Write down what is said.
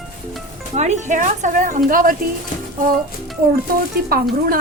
आणि ह्या सगळ्या अंगावरती ओढतो ती पांघरुण.